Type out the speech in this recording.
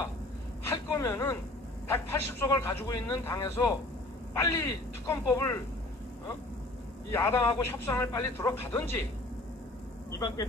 할 거면은 180석을 가지고 있는 당에서 빨리 특검법을 이 야당하고 협상을 빨리 들어가든지. 이 밖에.